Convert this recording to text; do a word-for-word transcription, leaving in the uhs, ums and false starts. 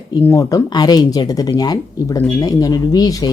ഇങ്ങോട്ടും അര ഇഞ്ച് എടുത്തിട്ട് ഞാൻ ഇവിടെ നിന്ന് ഇങ്ങനൊരു വി ഷേപ്പ്.